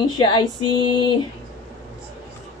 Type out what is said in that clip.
Siya ay si